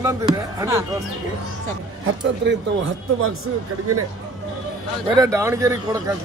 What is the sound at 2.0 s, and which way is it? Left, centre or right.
Speech, right.